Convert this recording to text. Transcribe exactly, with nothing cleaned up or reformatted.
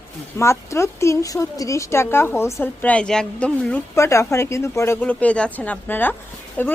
মাত্র তিনশো তিরিশ টাকা হোলসেল প্রাইস, একদম লুটপাট অফারে কিন্তু প্রোডাক্টগুলো পেয়ে যাচ্ছেন আপনারা। এগুলো।